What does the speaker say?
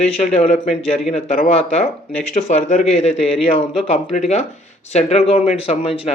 Residential development జరిగిన తర్వాత next ఫర్దర్గా ఏదైతే ఏరియా ఉందో కంప్లీట్గా సెంట్రల్ గవర్నమెంట్ సంబంధించిన.